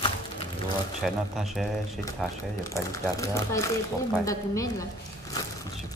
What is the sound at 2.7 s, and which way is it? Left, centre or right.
Speech, centre.